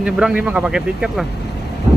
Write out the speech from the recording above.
Nyebrang nih mah nggak pakai tiket lah.